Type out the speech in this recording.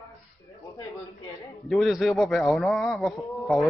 บ่เคยเบิ่งเสียเด้ อยู่ซื่อๆ บ่ไปเอาเนาะ บ่เฝ้า